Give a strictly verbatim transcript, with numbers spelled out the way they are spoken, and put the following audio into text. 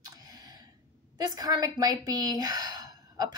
This karmic might be a